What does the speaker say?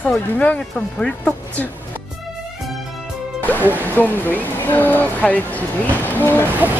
유명했던 벌떡죽. 옥돔도 있고 갈치도 있고.